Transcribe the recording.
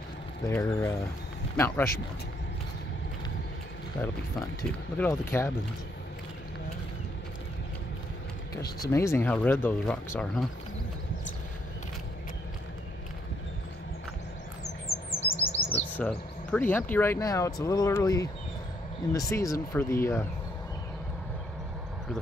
Their Mount Rushmore. That'll be fun too. Look at all the cabins. Gosh, it's amazing how red those rocks are, huh? It's pretty empty right now. It's a little early in the season for the